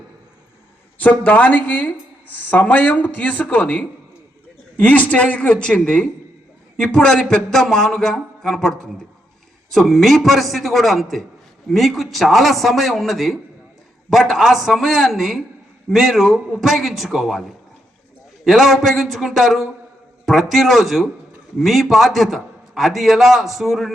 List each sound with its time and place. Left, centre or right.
0.9 s a man's voice: left; by 17.4 s centre
18.4 s a man's voice: centre